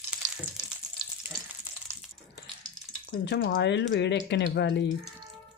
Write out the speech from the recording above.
కొంచెం ఆయిల్ వేడెక్కనివ్వాలి.